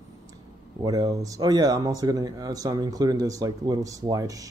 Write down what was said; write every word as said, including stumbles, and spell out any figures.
What else? Oh yeah, I'm also gonna, uh, so I'm including this like little slide.